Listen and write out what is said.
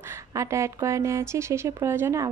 আটা অ্যাড করে নিয়েছি। শেষে প্রয়োজনে।